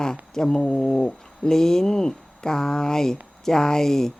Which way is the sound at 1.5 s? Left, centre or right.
Centre.